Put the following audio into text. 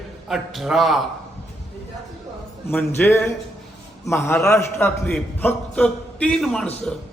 18. म्हणजे महाराष्ट्रातली फक्त तीन माणसं.